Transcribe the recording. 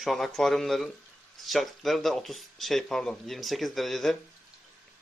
Şu an akvaryumların sıcaklıkları da 30 şey pardon 28 derecede.